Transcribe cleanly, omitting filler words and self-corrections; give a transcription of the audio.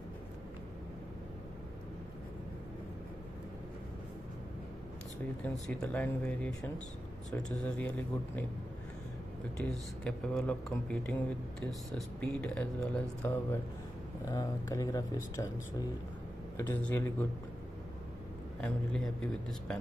So you can see the line variations. So it is a really good nib. It is capable of competing with this speed as well as the calligraphy style. So it is really good. I am really happy with this pen.